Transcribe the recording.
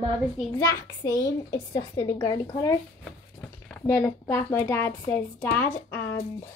Mom is the exact same, it's just in a girly colour. Then at the back my dad says Dad.